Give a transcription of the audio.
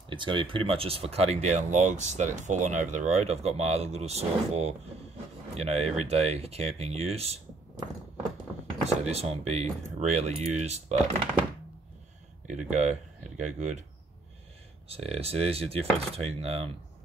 It's going to be pretty much just for cutting down logs that have fallen over the road. I've got my other little saw for, you know, everyday camping use. So this one will be rarely used, but it'll go good. So yeah, so there's your difference between